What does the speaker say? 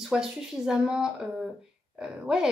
Soit suffisamment